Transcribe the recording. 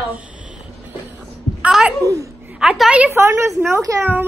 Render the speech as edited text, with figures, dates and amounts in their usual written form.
I thought your phone was Nokia.